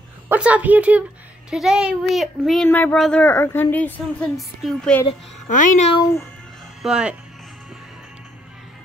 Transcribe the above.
What's up, YouTube? Today, me and my brother are gonna do something stupid. I know, but